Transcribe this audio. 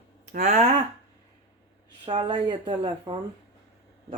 A! Szaleje telefon.